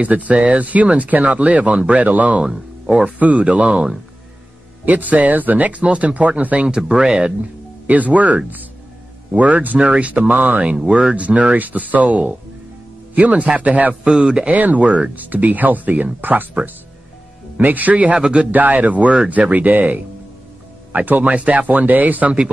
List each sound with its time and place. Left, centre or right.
0.0 s speech: right
4.8 s speech: right
7.8 s speech: right
10.9 s speech: right
14.1 s speech: centre
14.5 s speech: right
17.6 s speech: right
18.5 s speech: right
19.1 s speech: right